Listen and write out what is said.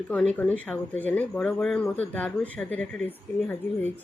অনেক অনেক স্বাগত জানাই। বরাবরের মতো দারুণ স্বাদের একটা রেসিপি নিয়ে হাজির হয়েছি।